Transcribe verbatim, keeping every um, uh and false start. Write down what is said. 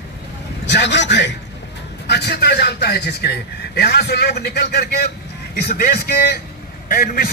जागरूक है, अच्छी तरह जानता है, जिसके लिए यहाँ से लोग निकल करके इस देश के एडमिशन।